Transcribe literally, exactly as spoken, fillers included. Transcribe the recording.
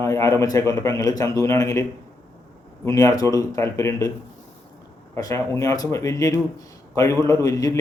ആരോമൽ ചേകവരുടെ പെങ്ങൾ. ചന്തുവിനാണെങ്കിൽ ഉണ്ണിയാർച്ചയോട് താല്പര്യമുണ്ട്. പക്ഷേ ഉണ്ണിയാർച്ച വലിയൊരു കഴിവുള്ള ഒരു വലിയൊരു.